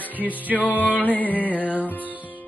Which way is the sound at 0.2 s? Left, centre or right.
Right.